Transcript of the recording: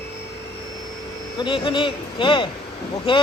ขึ้นอีก ขึ้นอีก โอเค โอเค